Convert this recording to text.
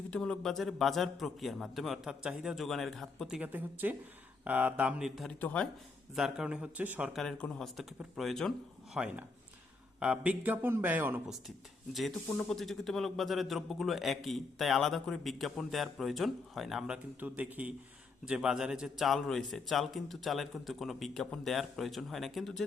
প্রতিযোগিতামূলক বাজারে বাজার প্রক্রিয়ার মাধ্যমে, অর্থাৎ চাহিদা যোগানের ঘাত প্রতিঘাতে হচ্ছে দাম নির্ধারিত হয়, যার কারণে হচ্ছে সরকারের কোনো হস্তক্ষেপের প্রয়োজন হয় না। বিজ্ঞাপন ব্যয় অনুপস্থিত। যেহেতু পণ্য প্রতিযোগিতামূলক বাজারের দ্রব্যগুলো একই, তাই আলাদা করে বিজ্ঞাপন দেওয়ার প্রয়োজন হয় না। আমরা কিন্তু দেখি যে বাজারে যে চাল রয়েছে, চালের কিন্তু কোনো বিজ্ঞাপন দেওয়ার প্রয়োজন হয় না, কিন্তু যে